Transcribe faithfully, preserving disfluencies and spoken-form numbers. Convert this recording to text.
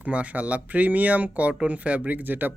মাশাআল্লাহ, premium cotton fabric যেটা।